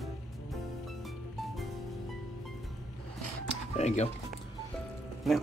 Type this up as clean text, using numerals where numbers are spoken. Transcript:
There you go. Now,